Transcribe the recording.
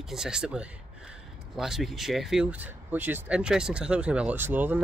Consistent with last week at Sheffield, which is interesting because I thought it was going to be a lot slower than